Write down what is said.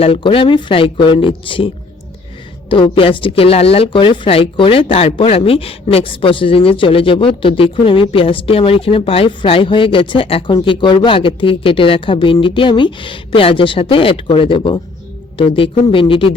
লাল করে আমি ফ্রাই করে নিচ্ছি। তো পেঁয়াজটিকে লাল লাল করে ফ্রাই করে তারপর আমি নেক্সট প্রসেসিংয়ে চলে যাব। তো দেখুন, আমি পেঁয়াজটি আমার এখানে প্রায় ফ্রাই হয়ে গেছে। এখন কি করব, আগে থেকে কেটে রাখা ভেন্ডিটি আমি পেঁয়াজের সাথে অ্যাড করে দেব। তো দেখুন, ভেন্ডিটি।